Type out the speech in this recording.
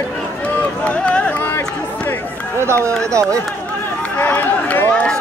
यता हो, यता हो है।